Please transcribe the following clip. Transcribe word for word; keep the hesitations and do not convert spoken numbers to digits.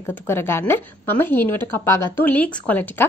එකතු කරගන්න. මම හීනුවට කපාගත්තු ලීක්ස් කොළ ටිකක්.